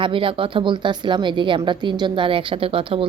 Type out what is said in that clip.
ভাবিরা কথা বলতেছিলাম, এদিকে আমরা তিনজন দাঁড়া একসাথে কথা।